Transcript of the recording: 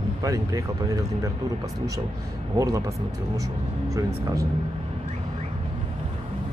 Парень приехал, померил температуру, послушал, горло посмотрел. Ну что він скаже?